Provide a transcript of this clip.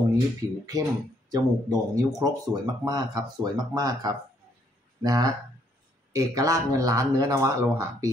นี้ผิวเข้มจมูกโด่งนิ้วครบสวยมากๆครับสวยมากๆครับ นะฮะ เอกราชเงินล้านเนื้อนวะโลหะปี